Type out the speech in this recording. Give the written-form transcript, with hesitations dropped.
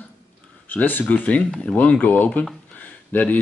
So that's a good thing. It won't go open. That